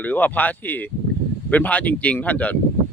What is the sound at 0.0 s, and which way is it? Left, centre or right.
Speech, left.